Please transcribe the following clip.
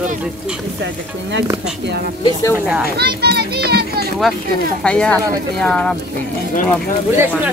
يسعدك وينجحك يا رب، يوفقك في حياتك يا ربي انت وابوك.